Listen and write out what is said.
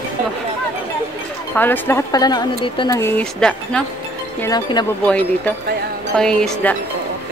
Halos lahat pala ng ano dito nangingisda, no? Yan ang kinabubuhay dito. Pangingisda.